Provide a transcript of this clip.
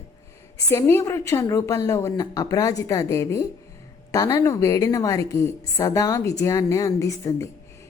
శమీవృక్షం రూపంలో ఉన్న అపరాజితాదేవి తనను వేడిన వారికి సదా విజయాన్నే అందిస్తుంది.